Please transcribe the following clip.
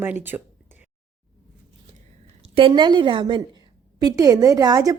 തീരുമാനിച്ചു. തെന്നാലി രാമൻ പിറ്റേന്ന്.